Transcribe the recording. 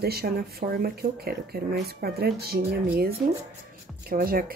Deixar na forma que eu quero mais quadradinha mesmo, que ela já